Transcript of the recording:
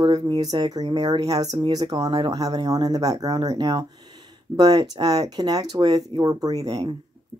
Of music, or you may already have some music on. I don't have any on in the background right now, but connect with your breathing.